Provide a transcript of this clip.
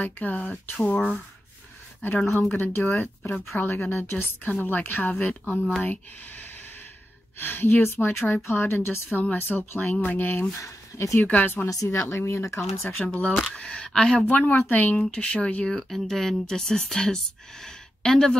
Like a tour. I don't know how I'm gonna do it, but I'm probably gonna just kind of like have it on my, use my tripod and just film myself playing my game. If you guys want to see that, leave me in the comment section below. I have one more thing to show you, and then this is this end of a